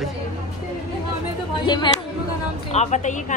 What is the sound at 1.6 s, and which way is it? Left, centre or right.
A woman's voice, centre.